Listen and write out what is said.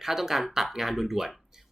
ถ้าต้องการตัดงานด่วนๆ